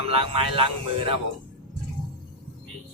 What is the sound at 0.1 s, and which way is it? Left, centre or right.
Speech, centre.